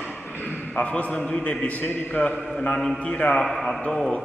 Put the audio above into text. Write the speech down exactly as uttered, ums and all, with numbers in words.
A fost rânduit de biserică în amintirea a două.